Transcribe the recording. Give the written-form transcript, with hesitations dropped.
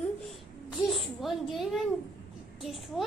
This one, this one, this one.